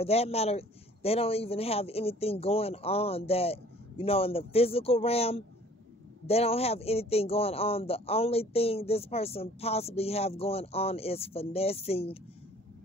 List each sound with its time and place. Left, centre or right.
0.0 s a man's voice: left